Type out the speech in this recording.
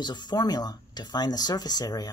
Use a formula to find the surface area.